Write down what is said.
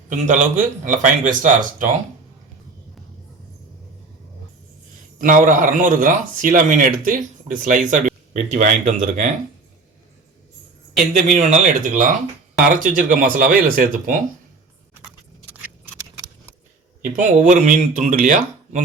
இந்த அளவுக்கு நல்லா ஃபைன் பேஸ்ட்டாக அரைச்சிட்டோம். நான் ஒரு 600 கிராம் சீலா மீன் எடுத்து இப்படி ஸ்லைஸாக அப்படி வெட்டி வாங்கிட்டு வந்திருக்கேன். எந்த மீன் வேணாலும் எடுத்துக்கலாம். அரைச்சி வச்சுருக்க மசாலாவை இதில் சேர்த்துப்போம். இப்போ ஒவ்வொரு மீன் துண்டுலையாக.